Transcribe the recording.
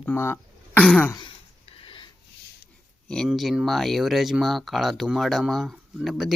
માં, એન્જિનમાં, એવરેજમાં, કાળા ધુમાડામાં અને બધી.